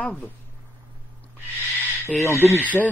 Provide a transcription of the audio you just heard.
Et en 2016,